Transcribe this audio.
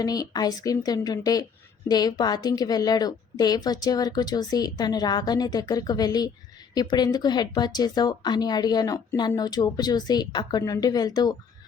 Ice cream తింటుంటే దేవ్ బాతింగ్కి వెళ్ళాడు. దేవ్ వచ్చే వరకు చూసి తను రాగానే దగ్గరకు వెళ్ళి ఇప్పుడెందుకు హెడ్ బాత్ చేసావు అని అడిగాను. నన్ను చూపు చూసి అక్కడి నుండి వెళ్తూ.